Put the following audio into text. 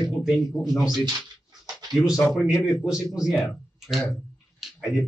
Não, você tira o sal primeiro, depois você cozinha ela. É. Aí depois.